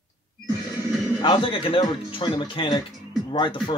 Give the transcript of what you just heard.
I don't think I can ever train a mechanic right the first.